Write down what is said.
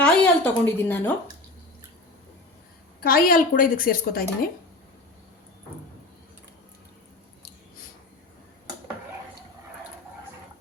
ಕಾಯಿ ಹಾಲು ತೊಗೊಂಡಿದ್ದೀನಿ ನಾನು. ಕಾಯಿ ಹಾಲು ಕೂಡ ಇದಕ್ಕೆ ಸೇರಿಸ್ಕೊತಾ ಇದ್ದೀನಿ.